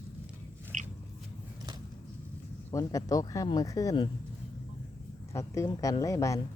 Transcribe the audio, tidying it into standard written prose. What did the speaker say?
ฝนกะตกค่ำมื้อคืน เขาตื้มกันเลยบาด